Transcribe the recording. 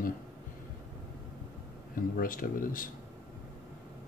And the rest of it is.